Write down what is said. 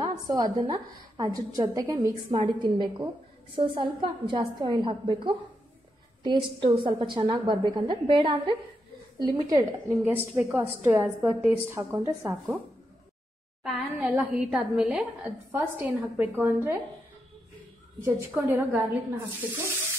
So ಅದನ್ನು ಅದ್ರ ಜೊತೆಗೆ ಮಿಕ್ಸ್ ಮಾಡಿ ತಿನ್ನಬೇಕು. ಸೊ ಸ್ವಲ್ಪ ಜಾಸ್ತಿ ಆಯಿಲ್ ಹಾಕಬೇಕು, ಟೇಸ್ಟು ಸ್ವಲ್ಪ ಚೆನ್ನಾಗಿ ಬರಬೇಕಂದ್ರೆ. ಬೇಡ ಅಂದರೆ ಲಿಮಿಟೆಡ್, ನಿಮ್ಗೆ ಎಷ್ಟು ಬೇಕೋ ಅಷ್ಟು as per taste ಹಾಕ್ಕೊಂಡ್ರೆ ಸಾಕು. ಪ್ಯಾನ್ ಎಲ್ಲ ಹೀಟ್ ಆದಮೇಲೆ ಅದು ಫಸ್ಟ್ ಏನು ಹಾಕಬೇಕು ಅಂದರೆ ಜಜ್ಕೊಂಡಿರೋ ಗಾರ್ಲಿಕ್ನ ಹಾಕಬೇಕು.